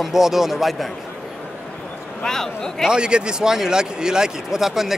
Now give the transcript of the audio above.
Bordeaux on the right bank. Wow, okay. Now you get this wine, you like it. What happened next?